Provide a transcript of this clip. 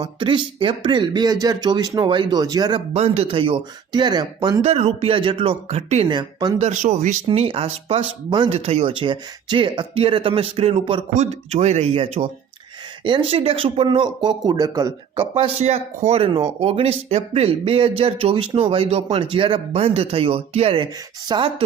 30 April 2024નો વાયદો જ્યારે બંધ થયો ત્યારે 15 રૂપિયા જેટલો ઘટીને 1520ની આસપાસ બંધ થયો છે, જે અત્યારે તમે સ્ક્રીન ઉપર ખુદ જોઈ રહ્યા છો. એનસીડેક્સ ઉપરનો કોકુડકલ કપાસિયા ખોળનો 19 એપ્રિલ 2024નો વાયદો પણ જ્યારે બંધ થયો ત્યારે 7